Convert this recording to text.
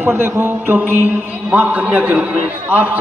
पर देखो, क्योंकि माँ कन्या के रूप में आप।